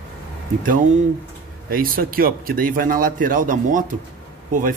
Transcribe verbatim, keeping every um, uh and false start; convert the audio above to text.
Então, é isso aqui, ó, porque daí vai na lateral da moto, pô, vai